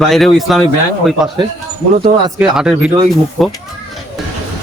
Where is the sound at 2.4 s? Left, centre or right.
Centre.